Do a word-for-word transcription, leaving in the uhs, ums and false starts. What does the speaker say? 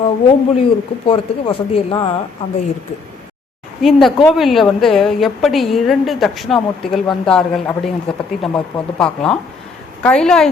ஓம்புலியூருக்கு போகிறதுக்கு வசதியெல்லாம் அங்கே இருக்குது. இந்த கோவிலில் வந்து எப்படி இரண்டு தட்சிணாமூர்த்திகள் வந்தார்கள் அப்படிங்கிறத பற்றி நம்ம இப்போ வந்து பார்க்கலாம். கைலாய.